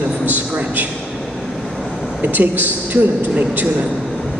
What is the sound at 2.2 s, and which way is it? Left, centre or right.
A man's voice, right.